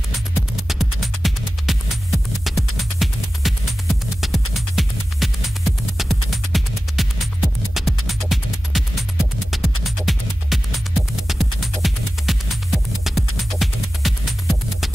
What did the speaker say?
(no speech)